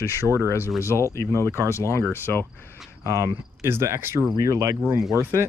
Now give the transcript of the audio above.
Shorter as a result, even though the car's longer. So is the extra rear legroom worth it?